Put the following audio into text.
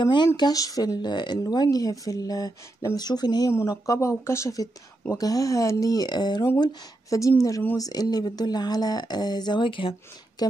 كمان كشف الوجه لما تشوف ان هي منقبة وكشفت وجهها لرجل، فدي من الرموز اللي بتدل على زواجها.